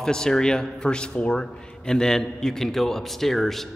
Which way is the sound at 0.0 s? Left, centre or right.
Centre.